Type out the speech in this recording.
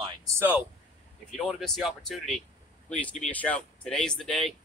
So, if you don't want to miss the opportunity, please give me a shout. Today's the day.